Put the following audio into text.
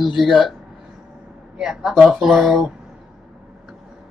You got buffalo.